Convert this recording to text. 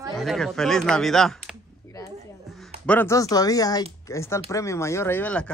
Así que feliz Navidad. Gracias. Bueno, entonces todavía ahí está el premio mayor, ahí ve la